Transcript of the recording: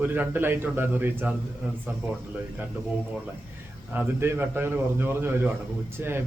ഒരു 2 ലൈറ്റ് ഉണ്ടായിരുന്നു, റീചാർജ് സംഭവം ഉണ്ടല്ലോ ഈ കറണ്ട് പോകുമ്പോൾ ഉള്ള, അതിന്റെയും വെട്ടങ്ങൾ കുറഞ്ഞു കുറഞ്ഞു വരുവാണ്. അപ്പോൾ ഉച്ചയായപ്പോൾ.